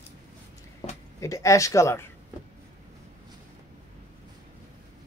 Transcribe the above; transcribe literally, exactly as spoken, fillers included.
এটা ash colour.